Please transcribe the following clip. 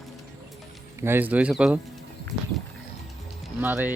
Guys, જોઈ શકો છો અમારે.